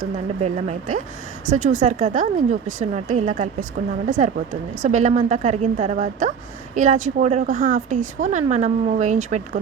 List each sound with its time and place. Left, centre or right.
0.4 s speech: right